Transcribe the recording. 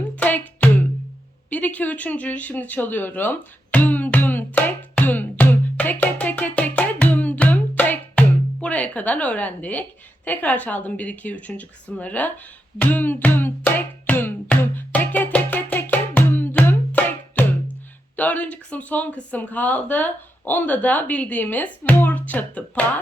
Tek düm. 1 2 3. Şimdi çalıyorum. Düm düm tek düm düm teke teke teke düm düm tek düm. Buraya kadar öğrendik. Tekrar çaldım 1 2 3. kısımları. Düm düm tek düm düm teke teke teke düm düm tek düm. Dördüncü kısım son kısım kaldı. Onda da bildiğimiz vur çatı pat.